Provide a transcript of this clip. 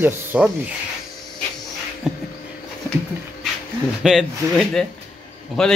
Olha só, bicho. É doido, é? Olha.